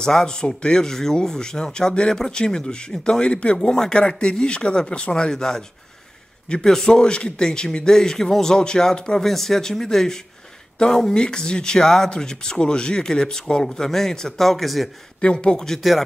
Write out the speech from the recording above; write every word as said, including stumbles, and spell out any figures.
Casados, solteiros, viúvos, né? O teatro dele é para tímidos. Então ele pegou uma característica da personalidade de pessoas que têm timidez que vão usar o teatro para vencer a timidez. Então é um mix de teatro, de psicologia, que ele é psicólogo também, et cetera. Tal, quer dizer, tem um pouco de terapia.